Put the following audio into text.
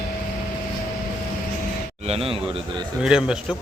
ఇంకోటి. Medium best.